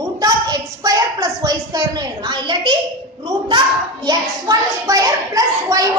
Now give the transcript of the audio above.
Root of x square plus y ஸ்கொயர்னு எழுதலாம். இல்லாட்டி root of x1 square plus y.